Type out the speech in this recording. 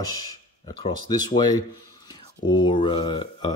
Across this way, or